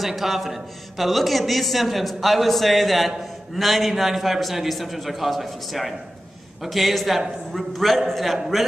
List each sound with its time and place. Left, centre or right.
0.0 s a man's voice: centre